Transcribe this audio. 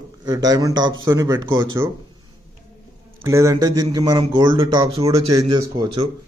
Diamond టాప్స్తోని పెట్టుకోవచ్చు, లేదంటే దీనికి మనం గోల్డ్ టాప్స్ కూడా చేంజ్ చేసుకోవచ్చు.